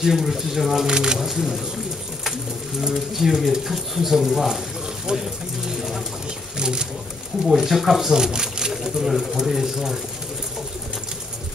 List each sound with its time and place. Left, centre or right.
0.0 s speech: centre
2.8 s speech: centre
6.6 s speech: right
7.5 s speech: centre